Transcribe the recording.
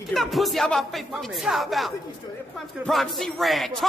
Get that pussy out of my face. What you talking about? Prime C Red.